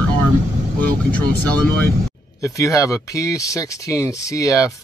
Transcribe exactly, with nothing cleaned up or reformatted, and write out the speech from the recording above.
Arm oil control solenoid. If you have a P sixteen C F.